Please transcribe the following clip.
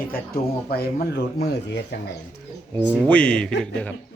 ถ้าจูงออกไปมันหลุดมือสิเฮ็ดจั่งใด โอ้ย พิลึกเด้อครับ